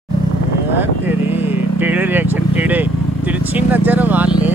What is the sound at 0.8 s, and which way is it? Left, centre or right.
Vehicle, centre.